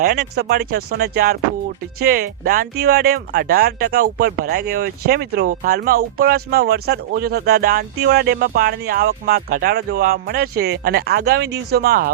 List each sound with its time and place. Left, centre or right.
0.0 s speech: right